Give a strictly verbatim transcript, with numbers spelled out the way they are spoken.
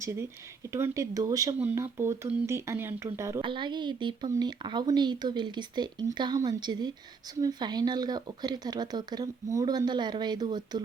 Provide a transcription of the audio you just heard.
మంచిది, ఎటువంటి దోషం ఉన్నా పోతుంది అని అంటుంటారు. అలాగే ఈ దీపంని ఆవు నెయ్యితో వెలిగిస్తే ఇంకా మంచిది. సో మేము ఫైనల్గా ఒకరి తర్వాత ఒకరు మూడు వందల అరవై ఐదు ఒత్తులు.